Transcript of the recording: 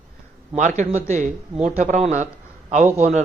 मार्केटमध्ये मोठ्या प्रमाणात आवक होणार.